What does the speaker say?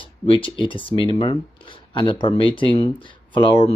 reach its minimum and permitting flow.